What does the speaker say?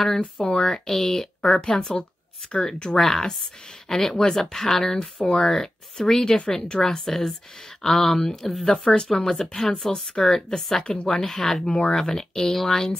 For a pencil skirt dress, and it was a pattern for three different dresses. The first one was a pencil skirt. The second one had more of an A-line.